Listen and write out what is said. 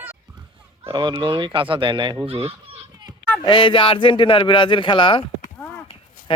আমার লুঙ্গি কাঁচা দেয় নাই হুজুর। এই যে আর্জেন্টিনার ব্রাজিল খেলা।